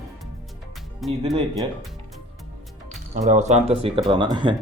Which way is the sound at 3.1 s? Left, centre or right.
Right.